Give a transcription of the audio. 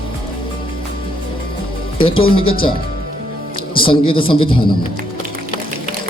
ഏറ്റവും മികച്ച സംഗീത സംവിധാനം.